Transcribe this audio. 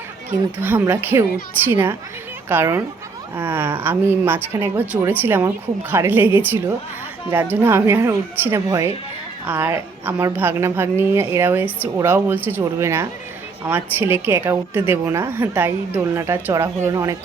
কিন্তু আমরা কেউ উঠছি না, কারণ আমি মাঝখানে একবার চড়েছিলাম, আমার খুব ঘাড়ে লেগেছিলো, যার জন্য আমি আর উঠছি না ভয়ে। আর আমার ভাগনা ভাগ্নি এরাও এসছে, ওরাও বলছে চড়বে না, আমার ছেলেকে একা উঠতে দেবো না, তাই দোলনাটা চড়া হলো না অনেক।